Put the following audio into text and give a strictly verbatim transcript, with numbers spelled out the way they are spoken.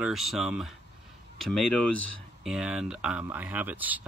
Some tomatoes, and um, I have it.